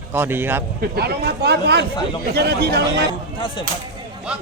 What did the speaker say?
ก็ดีครับ ถ้าเสิร์ฟครับ